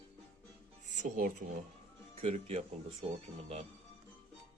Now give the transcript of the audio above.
Su hortumu körüklü yapıldı su hortumundan.